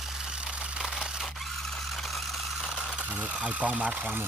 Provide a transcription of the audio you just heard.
Khai kong mat kong.